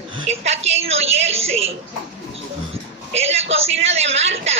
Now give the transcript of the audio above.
Está aquí en New Jersey. Es la cocina de Marta.